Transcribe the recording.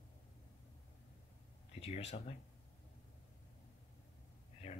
Did you hear something? Is there